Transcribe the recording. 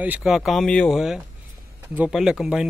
इसका काम ये है, जो पहले कंबाइन।